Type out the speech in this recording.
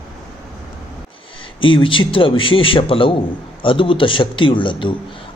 ಈ ವಿಚಿತ್ರ ವಿಶೇಷ ಫಲವು ಅದ್ಭುತ ಶಕ್ತಿಯುಳ್ಳದ್ದು.